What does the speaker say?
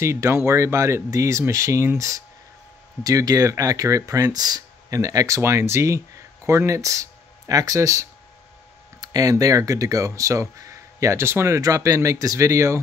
Don't worry about it. These machines do give accurate prints in the X, Y, and Z coordinates axis, and they are good to go. So yeah, just wanted to drop in, make this video.